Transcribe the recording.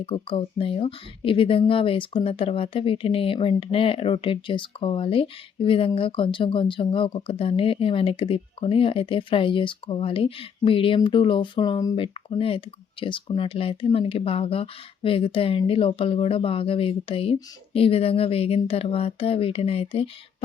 Cook అవుతున్నాయో. ఈ విధంగా వేసుకున్న తర్వాత వీటిని వెంటనే రొటేట్ చేసుకోవాలి. ఈ విధంగా కొంచెం కొంచెంగా ఒక్కొక్క దాన్ని వెనక్కి తిప్పుకొని అయితే ఫ్రై చేసుకోవాలి. మీడియం టు లో ఫ్లేమ్ పెట్టుకుని అయితే కుక్ చేసుకున్నట్లయితే మనకి బాగా వేగుతాయండి. లోపల కూడా బాగా వేగుతాయి. ఈ విధంగా వేగిన తర్వాత వీటిని అయితే